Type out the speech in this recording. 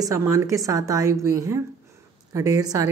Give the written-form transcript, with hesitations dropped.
सामान के साथ आए हुए हैं। ढेर सारे।